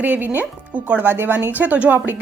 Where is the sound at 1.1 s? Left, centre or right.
Right.